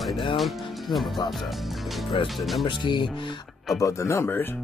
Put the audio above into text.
Slide down, the number pops up. If you press the numbers key above the numbers,